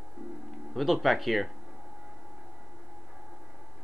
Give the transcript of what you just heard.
Let me look back here.